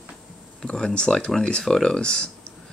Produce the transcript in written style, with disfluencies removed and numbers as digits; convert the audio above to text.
Go ahead and select one of these photos.